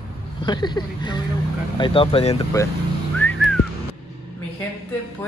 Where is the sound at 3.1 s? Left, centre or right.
Centre.